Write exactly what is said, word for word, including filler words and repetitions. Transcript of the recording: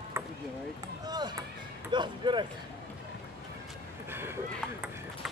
Забирайте. Да, забирайте.